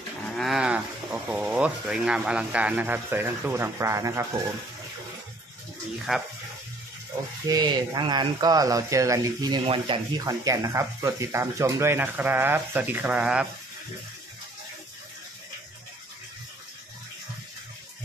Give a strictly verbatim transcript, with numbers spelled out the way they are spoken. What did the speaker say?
อ่าโอ้โหสวยงามอลังการนะครับสวยทั้งตู้ทั้งปลานะครับผม นี่ครับ โอเคถ้างั้นก็เราเจอกันอีกทีหนึ่งวันจันทร์ที่ขอนแก่นนะครับโปรดติดตามชมด้วยนะครับสวัสดีครับ